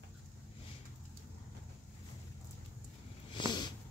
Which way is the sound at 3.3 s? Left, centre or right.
Centre.